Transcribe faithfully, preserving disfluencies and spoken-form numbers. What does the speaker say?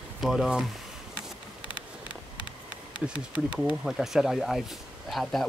But um, this is pretty cool. Like I said, I, I've had that.